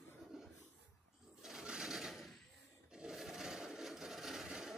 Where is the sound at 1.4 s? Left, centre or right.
Centre.